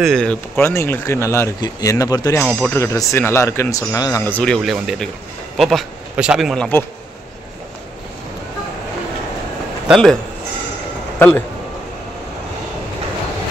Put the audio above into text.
குழந்தைங்களுக்கு நல்லா இருக்குது. என்னை பொறுத்தவரையும் அவன் போட்டிருக்க ட்ரெஸ்ஸு நல்லா இருக்குன்னு சொன்னாலும் நாங்கள் சூர்யா உள்ளே வந்து எடுக்கிறோம். போப்பா, இப்போ ஷாப்பிங் பண்ணலாம் போ. தள்ளு தள்ளு.